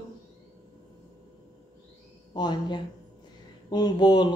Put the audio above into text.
Olha, um bolo.